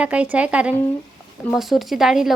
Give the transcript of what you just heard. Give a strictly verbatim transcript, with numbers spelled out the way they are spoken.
टाकायचं आहे, कारण मसूरची डाळ ही.